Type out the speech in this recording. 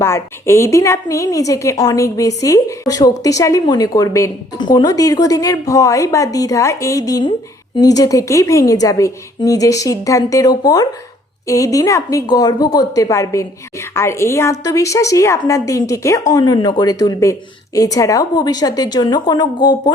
এই দিন আপনি নিজেকে অনেক বেশি শক্তিশালী মনে করবেন। কোনো দীর্ঘদিনের ভয় বা দ্বিধা এই দিন নিজে থেকেই ভেঙে যাবে। নিজের সিদ্ধান্তের ওপর এই দিন আপনি গর্ব করতে পারবেন, আর এই আত্মবিশ্বাসই আপনার দিনটিকে অনন্য করে তুলবে। এছাড়াও ভবিষ্যতের জন্য কোনো গোপন